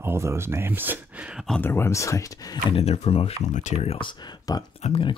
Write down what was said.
All those names on their website and in their promotional materials. But I'm going to